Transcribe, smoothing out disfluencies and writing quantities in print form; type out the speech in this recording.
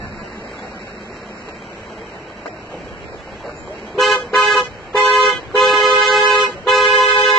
(no speech)